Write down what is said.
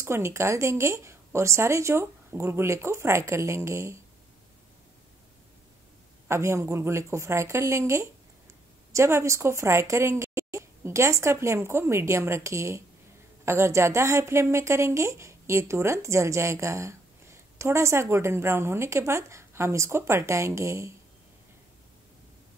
इसको निकाल देंगे और सारे जो गुलगुले को फ्राई कर लेंगे। अभी हम गुलगुले को फ्राई कर लेंगे। जब आप इसको फ्राई करेंगे गैस का फ्लेम को मीडियम रखिए। अगर ज़्यादा हाई फ्लेम में करेंगे ये तुरंत जल जाएगा। थोड़ा सा गोल्डन ब्राउन होने के बाद हम इसको पलटाएंगे।